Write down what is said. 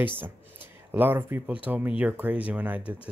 Them. A lot of people told me you're crazy when I did this.